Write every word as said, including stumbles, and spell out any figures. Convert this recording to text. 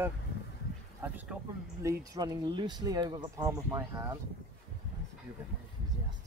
I've just got the leads running loosely over the palm of my hand. I think you're a bit more enthusiastic.